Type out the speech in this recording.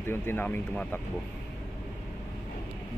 Unti-unti na kaming tumatakbo.